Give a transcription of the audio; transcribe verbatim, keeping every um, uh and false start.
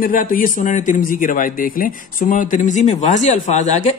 मिल रहा तो ये सुनन तिरमिज़ी की रवायत देख लें। सुनन तिरमिज़ी में वाज़ेह अल्फाज आ गए।